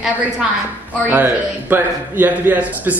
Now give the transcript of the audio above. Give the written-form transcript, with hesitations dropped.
Every time, or usually. Right, but you have to be as specific.